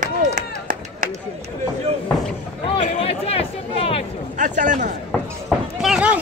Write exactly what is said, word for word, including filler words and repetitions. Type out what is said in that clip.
Alza le mani! Ma